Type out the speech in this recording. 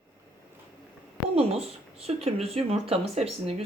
Unumuz, sütümüz, yumurtamız hepsini